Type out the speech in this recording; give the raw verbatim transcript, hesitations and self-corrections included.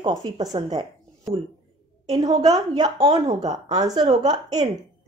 Coffee पसंद है। इन होगा या ऑन होगा? आंसर होगा इन।